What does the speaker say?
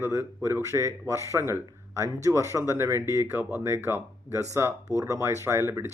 ഒരുപക്ഷെ വർഷങ്ങൾ, 5 വർഷം തന്നെ വന്നേക്കാം ഗസ പൂർണ്ണമായി ഇസ്രായേലിനെ പിടിച്ചു.